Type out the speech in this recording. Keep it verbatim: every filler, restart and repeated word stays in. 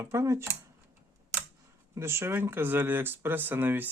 Пам'ять дешевенька з Аліекспреса на.